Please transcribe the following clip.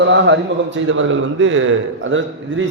அறிமுகம் செய்தவர்கள் வந்து ஹஜ்ரத் இத்ரீஸ்.